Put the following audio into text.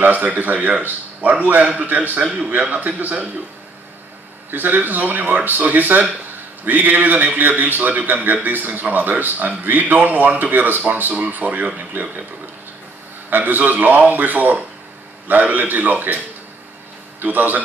Last 35 years. What do I have to sell you? We have nothing to sell you. He said it in so many words. So he said, we gave you the nuclear deal so that you can get these things from others, and we don't want to be responsible for your nuclear capability. And this was long before liability law came. 2000.